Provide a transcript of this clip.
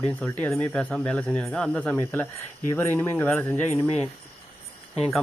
அப்படின்னு சொல்லிட்டு எதுவுமே பேசாமல் வேலை செஞ்சுருக்காங்க. அந்த சமயத்தில் இவர் இனிமேல் இங்கே வேலை செஞ்சால் இனிமேல் என்